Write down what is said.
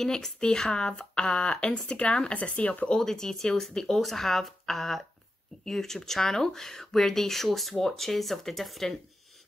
Phoenix, they have Instagram. As I say, I'll put all the details. They also have a YouTube channel where they show swatches of the different